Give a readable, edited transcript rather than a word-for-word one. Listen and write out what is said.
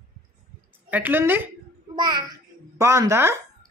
ఎట్లుంది? బాగుందా?